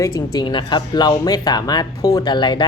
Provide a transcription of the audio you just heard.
จริง ๆ นะครับ เราไม่สามารถพูดอะไรได้